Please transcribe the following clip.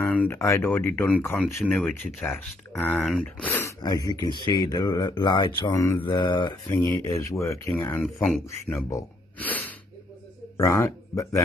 And I'd already done continuity test, and as you can see, the light on the thingy is working and functionable, right? But then